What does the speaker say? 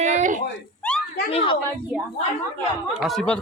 আশীর্বাদ।